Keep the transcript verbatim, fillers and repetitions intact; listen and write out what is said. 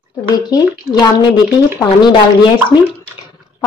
तो देखिए ये हमने देखिए पानी डाल दिया इसमें।